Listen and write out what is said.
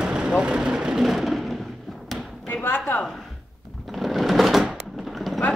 Nope. Hey, Rocco.